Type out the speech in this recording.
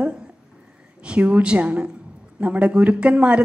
ഹ്യൂജാണ്. നമ്മുടെ ഗുരുക്കന്മാർ.